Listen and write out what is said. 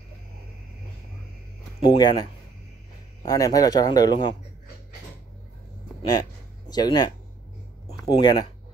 Buông ra nè. Đó, anh em thấy lò xo thẳng đường luôn không? Nè, chữ nè, buông ra nè.